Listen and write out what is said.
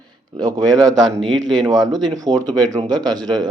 ఒకవేళ దాని నీడ్ లేని వాళ్ళు దీన్ని ఫోర్త్ బెడ్రూమ్గా కన్సిడర్.